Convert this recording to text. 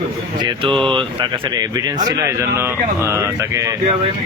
যেহেতু তার কাছে এভিডেন্স ছিল, এই জন্য তাকে।